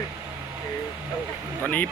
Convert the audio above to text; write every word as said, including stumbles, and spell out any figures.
ตอนนี้